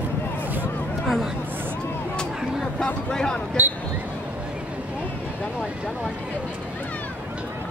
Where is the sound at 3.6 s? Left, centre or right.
Right.